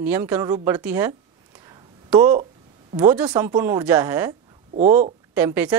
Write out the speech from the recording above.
नियम के अनुरूप बढ़ती है। तो वो जो संपूर्ण ऊर्जा है वो टेम्परेचर।